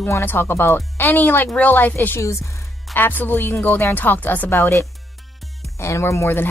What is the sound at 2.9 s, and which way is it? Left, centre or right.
Speech, left.